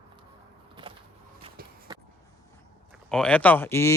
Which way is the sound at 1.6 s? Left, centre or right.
Right.